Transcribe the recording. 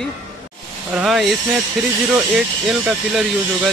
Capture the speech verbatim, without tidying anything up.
और हाँ, इसमें three zero eight L का फिलर यूज होगा।